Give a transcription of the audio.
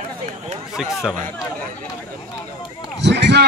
6-7. 6.